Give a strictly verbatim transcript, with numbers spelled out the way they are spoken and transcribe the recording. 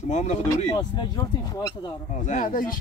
شما هم نخدوری؟ فاصله جورتین شما تدارو. نه.